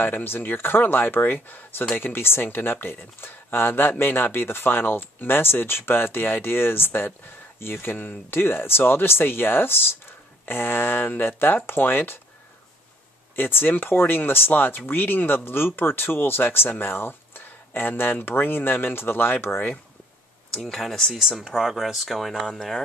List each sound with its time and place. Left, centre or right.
0.0 s speech: left
13.4 s speech: left
20.5 s speech: centre
21.1 s speech: centre